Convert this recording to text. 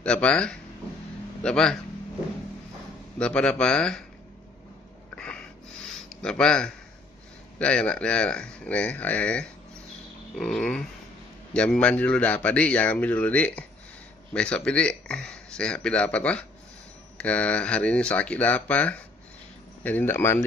Dapa? Dapa? Dapa, Dapa? Dapa? Lihat ya, Nak, lihat ya, Nak. Ini, ayah ya. Jangan mandi dulu Dapa, di. Jangan mi dulu, di. Besok pi, di. Sehat pi Dapa toh. Ke hari ini sakit Dapa. Jadi ndak mandi.